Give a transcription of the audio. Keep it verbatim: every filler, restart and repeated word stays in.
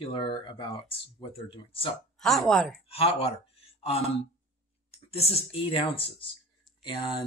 About what they're doing. So hot water. Hot water. Um, this is eight ounces, and.